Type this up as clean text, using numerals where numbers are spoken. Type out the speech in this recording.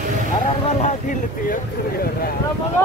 अरे मला दिल.